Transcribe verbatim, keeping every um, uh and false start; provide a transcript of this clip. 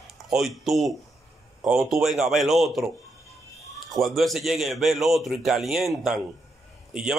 Hoy tú, cuando tú vengas a ver el otro, cuando ese llegue ve el otro y calientan y llevan.